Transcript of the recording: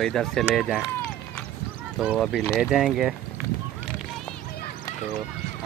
इधर से ले जाएं, तो अभी ले जाएंगे। तो।